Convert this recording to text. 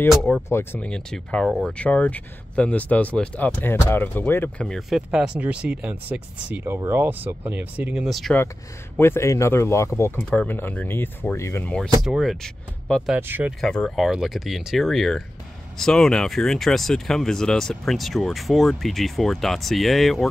Or plug something into power or charge. Then this does lift up and out of the way to become your fifth passenger seat and sixth seat overall, so plenty of seating in this truck, with another lockable compartment underneath for even more storage. But that should cover our look at the interior. So now if you're interested, come visit us at Prince George Ford, pgford.ca, or